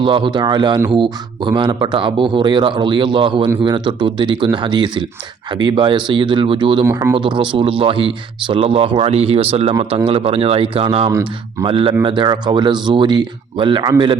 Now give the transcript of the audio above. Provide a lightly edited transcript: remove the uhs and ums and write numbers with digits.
അള്ളാഹു തആല അൻഹു ബഹുമാനപ്പെട്ട അബൂ ഹുറൈറ റളിയല്ലാഹു അൻഹുവിനെ തൊട്ട് ഉദ്ധരിക്കുന്ന ഹദീസിൽ ഹബീബായ സയ്യിദുൽ വുജൂദ് മുഹമ്മദുർ റസൂലുള്ളാഹി സ്വല്ലല്ലാഹു അലൈഹി വസല്ലമ തങ്ങൾ പറഞ്ഞതായി കാണാം, മല്ലം യദഅ ഖൗല സൂരി വൽ അമില.